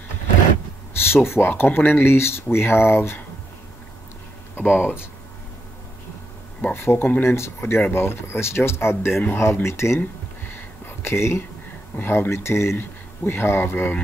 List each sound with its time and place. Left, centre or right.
1.1 s speech: left
4.6 s speech: left
6.7 s speech: left
9.9 s a sound: left
12.0 s speech: left
12.7 s speech: left